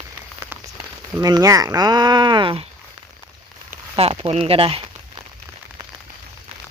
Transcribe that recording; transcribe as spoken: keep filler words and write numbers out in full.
มันยากเนาะ ปะผลก็ได้